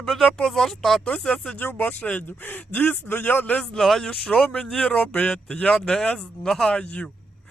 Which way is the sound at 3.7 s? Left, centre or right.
Centre.